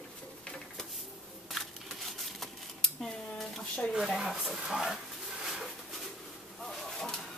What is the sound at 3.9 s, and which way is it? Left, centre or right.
Speech, centre.